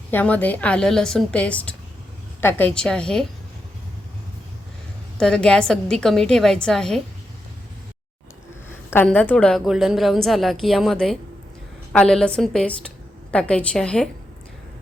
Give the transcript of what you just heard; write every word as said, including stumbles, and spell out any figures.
यामध्ये आलं लसूण पेस्ट टाकायची आहे. तर गॅस अगदी कमी ठेवायचा आहे. कांदा थोडा गोल्डन ब्राऊन झाला की यामध्ये आलं लसूण पेस्ट टाकायची आहे.